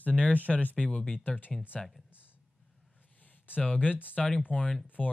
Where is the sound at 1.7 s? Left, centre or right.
Centre.